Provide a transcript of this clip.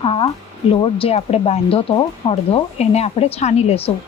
આ લોટ જે આપણે બાંધ્યો તો અડધો, એને આપણે છાની લેશું.